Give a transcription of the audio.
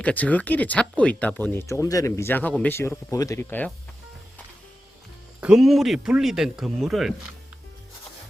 그러니까 저것끼리 잡고 있다 보니 조금 전에 미장하고 메쉬 이렇게 보여드릴까요? 건물이 분리된 건물을.